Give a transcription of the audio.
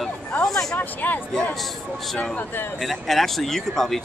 Oh my gosh, yes. Yes. So, and actually, you could probably